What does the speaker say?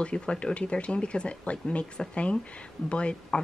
If you collect OT13 because it like makes a thing, but